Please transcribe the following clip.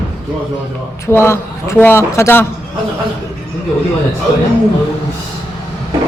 좋아, 좋아, 좋아. 좋아, 좋아, 가자. 가자, 가자. 근데 어디 가냐, 집 가냐? 아유, 씨.